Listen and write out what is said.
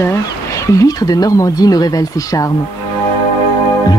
L'huître de Normandie nous révèle ses charmes. Le